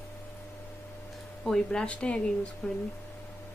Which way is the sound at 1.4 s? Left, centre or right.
Centre.